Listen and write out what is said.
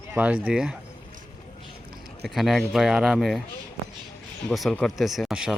পাশ দিয়ে। এখানে এক ভাই আরামে গোসল করতেছে। মাশাআল্লাহ।